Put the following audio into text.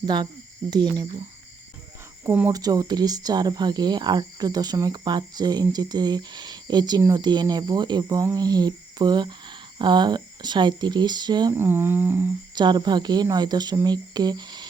দাগ দিয়ে নেব। কোমর 34 4 ভাগে 8.5 ইঞ্চিতে চিহ্ন দিয়ে নেব এবং হিপ 37 4 ভাগে 9।